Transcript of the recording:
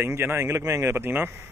இங்கே ஏன்னா எங்களுக்குமே இங்கே பார்த்தீங்கன்னா.